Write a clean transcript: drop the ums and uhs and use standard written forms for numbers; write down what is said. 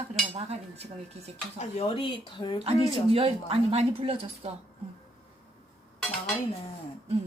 그러면 마가린 지금 이렇게 이제 계속 아, 열이 덜 아니 지금 열 아니 많이 불러졌어. 응. 마가린은. 응.